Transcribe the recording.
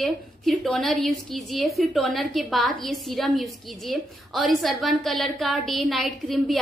फिर toner use कीजिए, फिर टोनर के बाद ये सीरम यूज कीजिए। और इस अर्बन कलर का day night cream भी।